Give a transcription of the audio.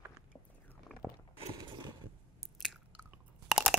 (no speech)